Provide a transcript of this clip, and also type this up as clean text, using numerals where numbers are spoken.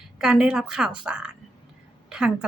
การได้รับข่าวสาร ทาง